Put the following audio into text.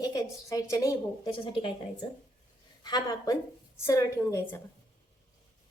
एका साईडच्या नाही हो, त्याच्यासाठी काय करायचं, हा भाग पण सरळ ठेवून घ्यायचा.